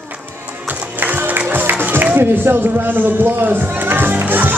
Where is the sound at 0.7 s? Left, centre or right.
Right.